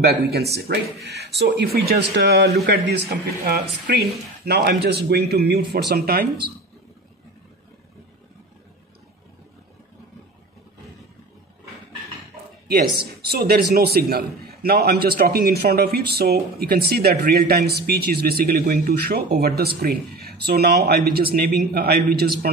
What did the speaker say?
Back, we can say, right? So if we just look at this screen, now I'm just going to mute for some time. Yes, so there is no signal. Now I'm just talking in front of it, so you can see that real-time speech is basically going to show over the screen. So now I'll be just